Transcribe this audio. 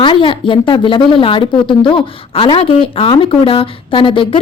భార్య ఎంత విలవిలలాడిపోతుందో అలాగే ఆమె కూడా తన దగ్గర.